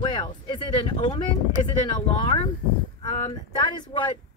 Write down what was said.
Whales. Is it an omen? Is it an alarm? That is what